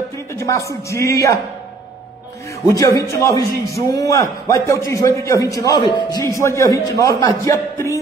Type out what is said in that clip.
30 de março, dia. O dia 29, jejuma, vai ter o jejum do dia 29, jejum dia 29, mas dia 30.